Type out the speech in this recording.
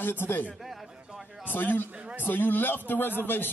Here today. So you left the reservation.